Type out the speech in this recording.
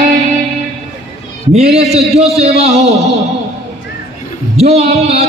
मेरे से जो सेवा हो, जो आपका।